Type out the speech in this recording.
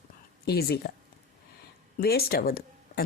ఈజీగా, వేస్ట్ అవ్వదు.